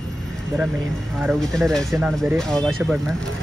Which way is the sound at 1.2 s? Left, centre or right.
Centre.